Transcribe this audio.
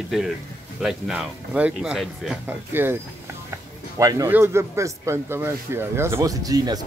There, right now. Right now. Inside there. Okay. Why not? You're the best painter man here, yes? The most genius.